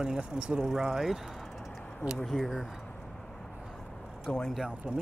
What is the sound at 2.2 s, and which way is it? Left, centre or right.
Speech, centre.